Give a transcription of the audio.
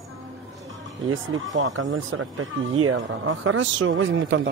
Если пака 0,45 евро. А хорошо, возьму тогда.